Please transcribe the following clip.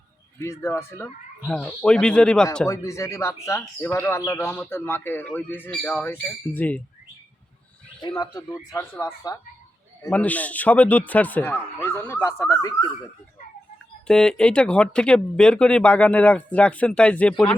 বীজ দেওয়া ছিল। হ্যাঁ, ওই বীজেরই বাচ্চা। হ্যাঁ, ওই বীজেরই বাচ্চা। এবারও আল্লাহর রহমতের মাকে ওই বীজই দেওয়া হয়েছে। জি। এই মাত্র দুধ ছাড়ছে বাচ্চা, এই মানে সবে দুধ ছাড়ছে। হ্যাঁ, এই জন্য বাচ্চাটা বিক্রি করে দিতে হবে। তো এইটা ঘর থেকে বের করে বাগানে রাখছেন, তাই যে পরিমাণ।